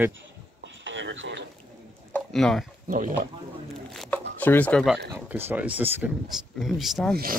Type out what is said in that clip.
Am I recording? No, not yet. Should we just go back now? Because like, it's just going to stand there.